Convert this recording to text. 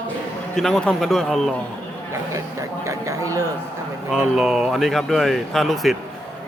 กินน้ำกระท่อมกันด้วยอัลลอฮ์ อยากจะให้เลิกถ้าเป็น อัลลอฮ์อันนี้ครับด้วยท่านลูกศิษย์